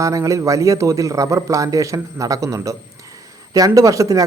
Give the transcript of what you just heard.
സംസ്ഥാനങ്ങളിൽ വലിയ തോതിൽ റബ്ബർ പ്ലാന്റേഷൻ നടക്കുന്നുണ്ട്. 2 വർഷത്തിനകം.